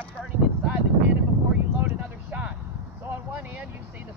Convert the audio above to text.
Burning inside the cannon before you load another shot. So on one end you see the